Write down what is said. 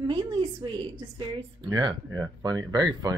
Mainly sweet, just very sweet. Yeah, funny, very funny.